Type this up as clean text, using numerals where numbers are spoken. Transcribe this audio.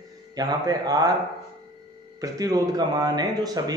यहाँ पे R प्रतिरोध का मान है जो सभी।